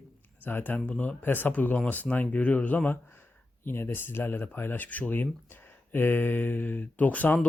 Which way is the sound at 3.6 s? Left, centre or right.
Left.